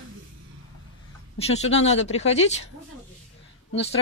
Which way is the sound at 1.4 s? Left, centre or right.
Left.